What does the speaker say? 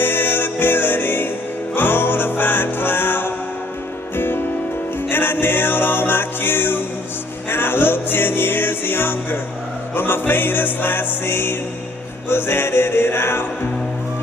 Credibility, bona fide clout. And I nailed all my cues, and I looked 10 years younger, but my famous last scene was edited out.